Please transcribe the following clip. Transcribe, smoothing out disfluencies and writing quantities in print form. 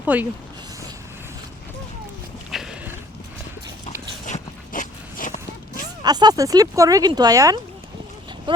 For you. আস্তে আস্তে slip করবে কিন্তু আয়ান।